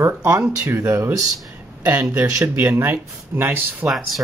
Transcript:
Onto those, and there should be a nice flat surface.